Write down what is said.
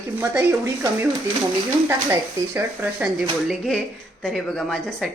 किंमतही एवढी कमी होती, मग मी घेऊन टाकला एक टी शर्ट. प्रशांतजी बोलले घे. तर हे बघा माझ्यासाठी.